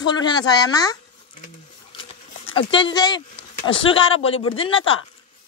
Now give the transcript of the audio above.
Full उठेन छायामा। त्यति चाहिँ सुकाएर भोलि भुट्दिनु न त।